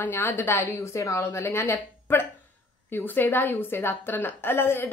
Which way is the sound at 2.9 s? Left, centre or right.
Left.